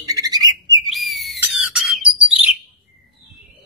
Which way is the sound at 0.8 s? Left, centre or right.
Centre.